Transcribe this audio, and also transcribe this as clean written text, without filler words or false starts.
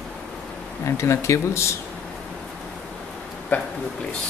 Antenna cables back to the place.